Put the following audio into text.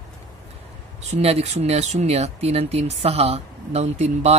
0 अधिक 0 0, 3 आणि 3 6, 9 3 12.